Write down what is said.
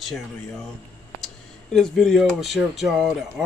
Channel, y'all. In this video, I'm gonna share with y'all the